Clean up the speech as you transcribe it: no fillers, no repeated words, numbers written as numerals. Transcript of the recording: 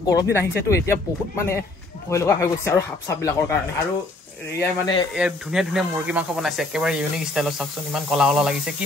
গৰম দিন আহিছেতো, এতিয়া বহুত মানে ভয় লগা হৈ গৈছে আৰু সাপ চাপবিলাকৰ কাৰণে। আৰু ৰিয়াই মানে ধুনীয়া ধুনীয়া মুৰ্গী মাংস বনাইছে, একেবাৰে ইউনিক ষ্টাইলত। চাওকচোন, ইমান কলা কলা লাগিছে। কি।